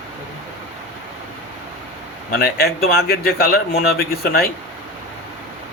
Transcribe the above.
মানে একদম আগের যে কালার, মনে হবে কিছু নাই।